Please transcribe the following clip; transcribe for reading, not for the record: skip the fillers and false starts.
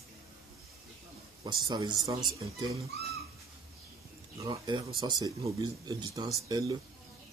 Voici sa résistance interne. Grand R, ça c'est une mobile inductance L.